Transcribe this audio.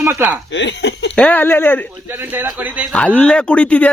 ಮಕ್ಳ. ಏ, ಅಲ್ಲೇ ಅಲ್ಲೇ ಅಲ್ಲೇ ಕುಡಿತಿದ್ಯಾ.